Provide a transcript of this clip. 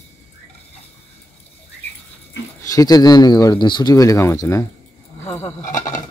শীতের দিনে নাকি কয়েকদিন ছুটি পেলে কাম হচ্ছে না?